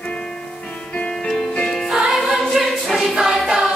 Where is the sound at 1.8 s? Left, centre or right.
Centre.